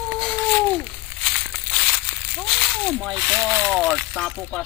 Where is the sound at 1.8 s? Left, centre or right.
Centre.